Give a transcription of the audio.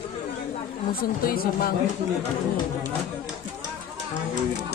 Musung twi se mang.